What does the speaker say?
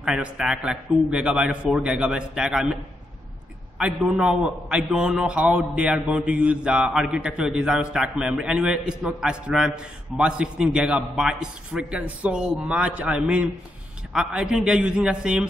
Kind of stack, like 2 gigabyte or 4 gigabyte stack. I mean, I don't know how they are going to use the architectural design of stack memory. Anyway, it's not SRAM, but 16 gigabyte is freaking so much. I mean, I think they're using the same